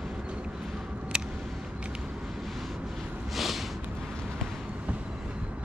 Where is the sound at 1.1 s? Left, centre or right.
Centre.